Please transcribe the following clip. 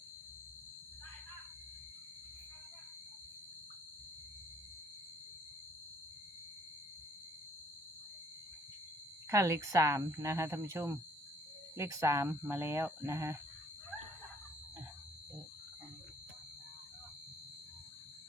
ค่ะเลข3นะคะท่านผู้ชม เลข3มาแล้วนะคะ อ่ะเดี๋ยวก่อน